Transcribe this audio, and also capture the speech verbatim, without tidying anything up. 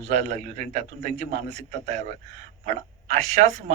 रुजायला लागली होती आणि त्यातून त्यांची मानसिकता तयार व्हायला. पण अशाच.